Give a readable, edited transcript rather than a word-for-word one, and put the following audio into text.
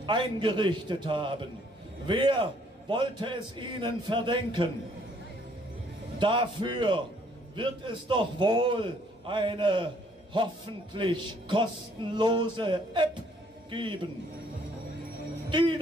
Eingerichtet haben. Wer wollte es ihnen verdenken? Dafür wird es doch wohl eine hoffentlich kostenlose App geben. Die